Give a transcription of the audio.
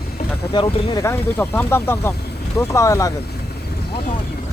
का त्या रोटीला नेले का नाही तो शॉप? थांब थांब थांब थांब, तोच लावायला लागेल. मोठं होतं.